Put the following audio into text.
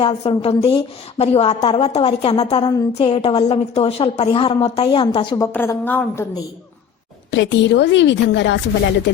ఉంటుంది. మరియు ఆ తర్వాత వారికి అన్నదానం చేయటం వల్ల మీకు దోషాలు పరిహారం అవుతాయి. అంత శుభప్రదంగా ఉంటుంది. ప్రతిరోజు ఈ విధంగా రాశి ఫలాలు.